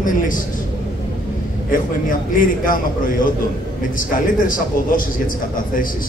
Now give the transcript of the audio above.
Λύσεις. Έχουμε μια πλήρη γκάμα προϊόντων με τις καλύτερες αποδόσεις για τις καταθέσεις.